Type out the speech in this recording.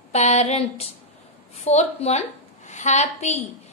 Parent. Fourth one, happy.